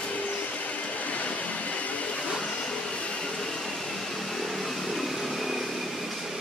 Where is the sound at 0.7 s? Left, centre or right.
Left.